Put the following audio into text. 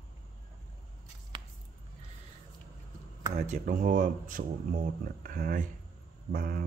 Chiếc đồng hồ số 1, 2, 3.